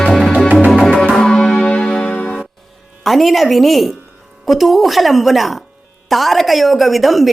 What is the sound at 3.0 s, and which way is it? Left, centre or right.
A woman's voice, centre.